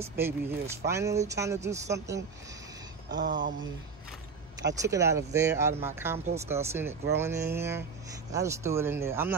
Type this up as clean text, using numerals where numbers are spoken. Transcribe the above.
This baby here is finally trying to do something. I took it out of there, out of my compost, because I seen it growing in here. And I just threw it in there. I'm not.